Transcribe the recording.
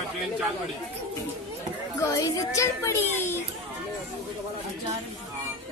Train चाल पड़ी। Guys चल पड़ी।